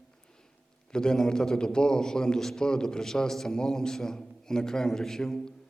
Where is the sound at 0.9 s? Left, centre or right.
Centre.